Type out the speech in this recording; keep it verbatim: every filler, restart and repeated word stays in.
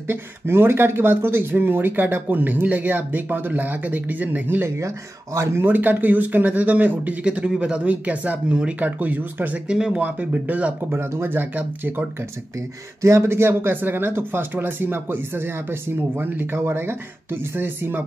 सकते हैं। Memory card की बात करूँ तो इसमें मेमोरी कार्ड आपको नहीं लगेगा, आप देख पाओ तो लगा के देख लीजिए, नहीं लगेगा। और मेमोरी कार्ड को यूज़ करना चाहते हैं तो मैं O T G के थ्रू भी बता दूंगा कि कैसे आप मेमोरी कार्ड को यूज़ कर सकते हैं। मैं वहाँ पे वीडियोज आपको बना दूंगा, जाके आप चेकआउट कर सकते हैं। तो यहाँ पे देखिए आपको कैसे लगाना है, तो फर्स्ट वाला सिम आपको इस तरह से यहाँ पे सिम वन लिखा हुआ रहेगा, तो इस तरह से सिम।